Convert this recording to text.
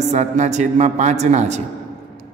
7ના છેદમાં 5ના છે.